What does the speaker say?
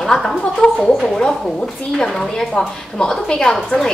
啦，感覺都好好咯，好滋潤咯呢一個，同埋我都比較真係。